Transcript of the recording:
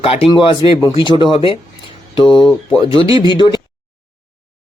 কাটিংও আসবে, বঁকি ছোটো হবে। তো যদি ভিডিওটি